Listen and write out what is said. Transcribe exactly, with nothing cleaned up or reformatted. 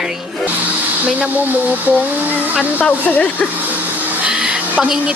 May namumuo pong, anong tawag sa ganun? Pangingit.